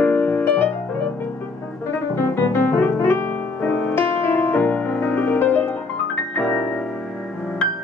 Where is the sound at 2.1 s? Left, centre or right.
Left.